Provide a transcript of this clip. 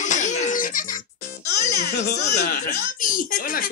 Hola, soy Robbie. Hola.